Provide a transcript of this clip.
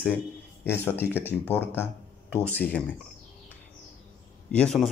Eso a ti que te importa, tú sígueme. Y eso nos